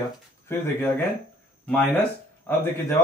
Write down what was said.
फिर देखिए again minus, अब देखिए जब।